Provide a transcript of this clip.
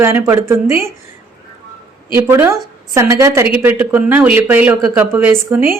పడుతుంది. ఇప్పుడు సన్నగా తరిగి పెట్టుకున్న ఉల్లిపాయలు ఒక కప్పు వేసుకుని.